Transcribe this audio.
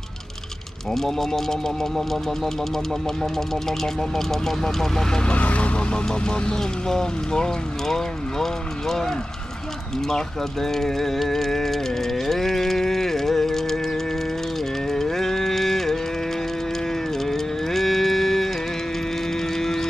Mahadev.